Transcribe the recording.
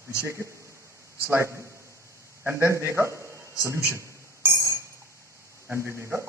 We shake it slightly and then make a solution. And we make a